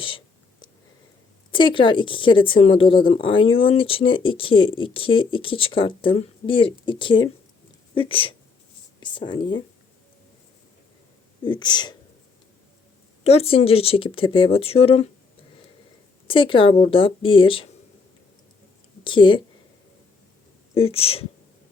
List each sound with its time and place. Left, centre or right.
1.5 s speech: centre
11.4 s speech: centre
13.2 s speech: left
16.2 s speech: left
19.0 s speech: centre
20.7 s speech: left